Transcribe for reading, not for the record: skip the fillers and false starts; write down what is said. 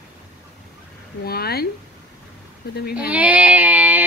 One. Put them your hand.